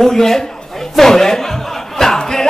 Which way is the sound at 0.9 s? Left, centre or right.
Centre.